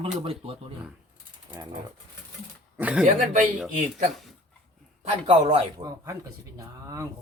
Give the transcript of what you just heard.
มันก็บ่ได้ตัวตัวนี้ แม่นอยู่ เสียเงินไปอีกสัก1,900พุ่น เอาพันก็สิเป็นหยัง